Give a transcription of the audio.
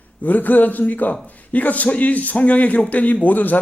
그렇지 않습니까? 그러니까 이 성경에 기록된 이 모든 사람.